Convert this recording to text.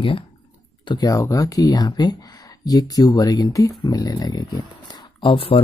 तो क्या होगा कि यहाँ पे ये क्यूब वाली गिनती मिलने लगेगी। अब।